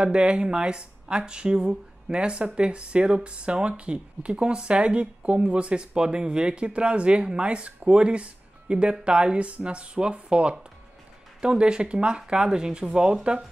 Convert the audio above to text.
HDR+ ativo nessa terceira opção aqui, o que consegue, como vocês podem ver aqui, trazer mais cores e detalhes na sua foto. Então deixa aqui marcado, a gente volta.